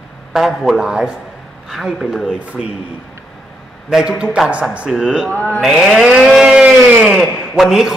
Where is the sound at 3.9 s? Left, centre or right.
Centre.